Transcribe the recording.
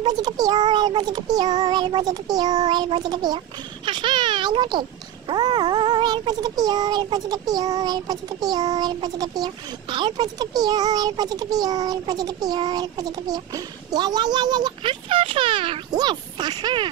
L P O L P O L P O L P O. Haha, I got it. Oh, L P O L P O L P O L P O L P O L P O L P O L P O L P O. Yeah. Aha, yes, aha.